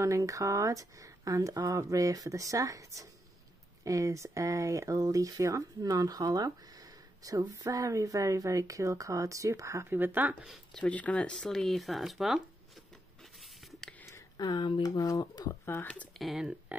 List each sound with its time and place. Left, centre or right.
0.0 s speech: right
9.9 s speech: right
10.4 s speech: centre
10.8 s speech: centre
13.7 s a sound: centre
14.3 s speech: left
15.6 s speech: left
16.2 s speech: centre